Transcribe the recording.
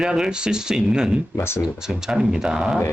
쓸 수 있는 맞습니다. 지금 자리입니다. 네.